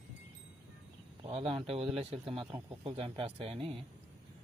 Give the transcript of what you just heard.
పోదామంటే వదిలేసి వెళ్తే మాత్రం కుక్కలు చంపేస్తాయని.